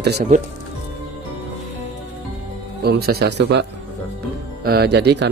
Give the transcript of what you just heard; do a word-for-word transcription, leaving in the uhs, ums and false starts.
Tersebut. Om Swastiastu, Pak. Uh, jadi kami